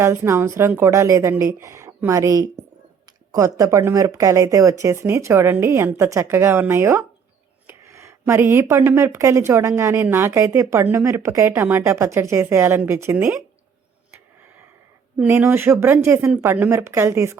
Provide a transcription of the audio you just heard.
అవసరం కూడా లేదండి. మరి కొత్త పండు మిరపకాయలు అయితే వచ్చేసినాయి. చూడండి ఎంత చక్కగా ఉన్నాయో. మరి ఈ పండు మిరపకాయలు చూడంగానే నాకైతే పండు మిరపకాయ టమాటా పచ్చడి చేసేయాలనిపించింది. నేను శుభ్రం చేసిన పండు మిరపకాయలు తీసుకు.